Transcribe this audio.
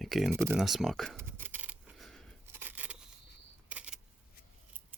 Який він буде на смак.